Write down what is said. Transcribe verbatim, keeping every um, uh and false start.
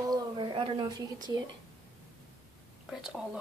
All over. I don't know if you can see it, but it's all over.